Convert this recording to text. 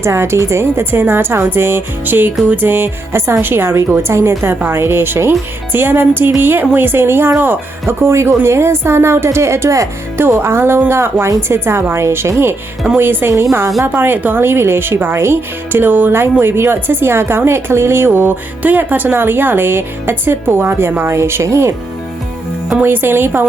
တာတီးခြင်း၊သီချင်းနားထောင်ခြင်း၊ရေကူးခြင်းအစရှိတာတွေကိုကြိုက်နေတတ်ပါတယ်တဲ့ရှင်။ GMMTV ရဲ့အမွေစိန်လေးကတော့အကိုရီကိုအမြဲတမ်းစားနောက်တတ်တဲ့အတွက်သူ့ကိုအားလုံးကဝိုင်းချစ်ကြပါတယ်ရှင်။အမွေစိန်လေးမှာလှပတဲ့သွားလေးတွေလည်းရှိပါတယ်။ဒီလိုလိုက်မွေပြီးတော့ချစ်စရာကောင်းတဲ့ကလေးလေးကိုသူ့ရဲ့ partner လေးကလည်းအချစ်ပိုရပြန်ပါတယ်ရှင်။အမွေစိန်လေးပတ်